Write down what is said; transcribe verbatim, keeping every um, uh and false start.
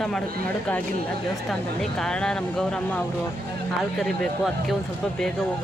ಮಾಡೋಕೆ ಮಾಡೋಕ್ಕಾಗಿಲ್ಲ ದೇವಸ್ಥಾನದಲ್ಲಿ. ಕಾರಣ ನಮ್ಮ ಗೌರಮ್ಮ ಅವರು ಹಾಲು ಕರಿಬೇಕು, ಅದಕ್ಕೆ ಒಂದು ಸ್ವಲ್ಪ ಬೇಗ ಹೋಗಿ.